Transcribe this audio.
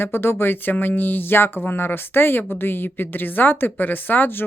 Не подобається мені, як вона росте, я буду її підрізати, пересаджувати.